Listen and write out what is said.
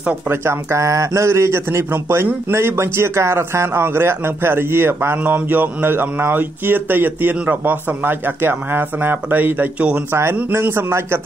សុខប្រចាំការនៅរាជធានីភ្នំពេញនៃបញ្ជាការដ្ឋានអង្គរក្សនិងភរិយា បាននាំយកនៅអំណោយជាទេយ្យទានរបស់សម្ដេចអគ្គមហាសេនាបតីតេជោហ៊ុនសែន និងសម្ដេចក